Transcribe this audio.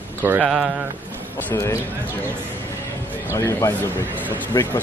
Correct. So, Yes. How do you find your breakfast? What's breakfast?